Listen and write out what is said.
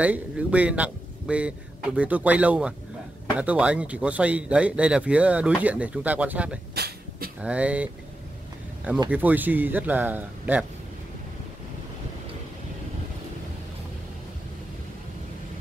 Đấy, chữ B nặng, B vì tôi quay lâu mà. Tôi bảo anh chỉ có xoay đấy, đây là phía đối diện để chúng ta quan sát này. Đấy, một cái phôi xi rất là đẹp.